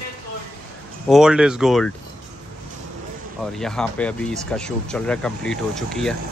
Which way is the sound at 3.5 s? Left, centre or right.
Centre.